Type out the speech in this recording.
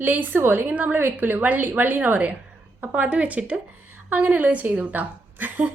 Lace പോലെ ഇങ്ങനെ നമ്മൾ വെക്കൂലേ, വള്ളി വള്ളി എന്നാ പറയുക. അപ്പോൾ അത് വെച്ചിട്ട് അങ്ങനെയുള്ളത് ചെയ്തു കേട്ടോ.